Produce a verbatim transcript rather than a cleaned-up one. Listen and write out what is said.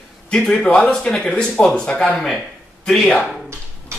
Τι του είπε ο άλλος και να κερδίσει πόντους. Θα κάνουμε τρία.